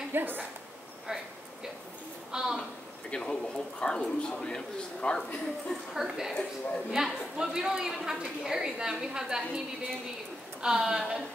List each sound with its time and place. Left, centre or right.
0.1 s a woman's voice: right
1.0 s a sound: centre
2.3 s a woman's voice: centre
3.1 s speech: centre
5.9 s a woman's voice: centre